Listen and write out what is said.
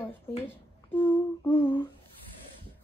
Please.